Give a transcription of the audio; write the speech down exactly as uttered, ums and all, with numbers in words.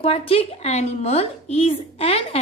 Aquatic animal is an